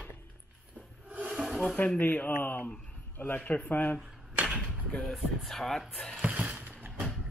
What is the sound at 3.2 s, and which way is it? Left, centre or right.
Speech, left.